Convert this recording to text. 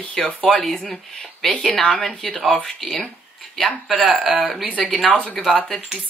Ich vorlesen, welche Namen hier drauf stehen. Wir haben bei der Luisa genauso gewartet, bis